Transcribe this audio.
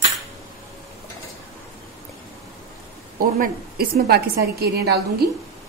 और मैं इसमें बाकी सारी केरियां डाल दूंगी।